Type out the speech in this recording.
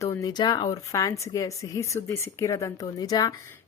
ನಿಜ. ಅವ್ರ ಫ್ಯಾನ್ಸ್ಗೆ ಸಿಹಿ ಸುದ್ದಿ ಸಿಕ್ಕಿರೋದಂತೂ ನಿಜ.